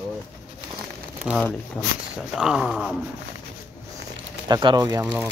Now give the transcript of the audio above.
वालेकुम सलाम। टक्कर हो गया हम लोगों।